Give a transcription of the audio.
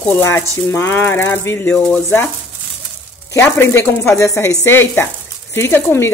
Chocolate maravilhosa. Quer aprender como fazer essa receita? Fica comigo.